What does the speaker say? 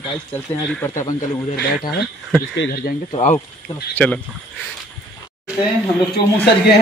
Guys चलते हैं, अभी प्रताप अंकल उधर बैठा है, उसके घर जाएंगे, तो आओ चलो चलो। हम लोग चोमू सज गए।